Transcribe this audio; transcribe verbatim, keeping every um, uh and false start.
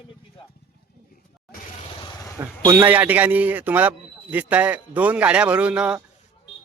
पुन्हा या ठिकाणी तुम्हाला दिसत आहे दोन गाड्या भरून.